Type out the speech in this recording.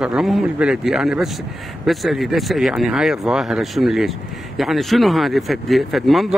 كرمهم البلدي. أنا بس أريد اسال يعني هاي الظاهرة شنو، ليش؟ يعني شنو هذه فد منظر.